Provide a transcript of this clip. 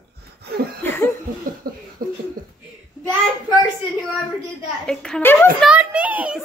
Bad person, whoever did that. It was not me!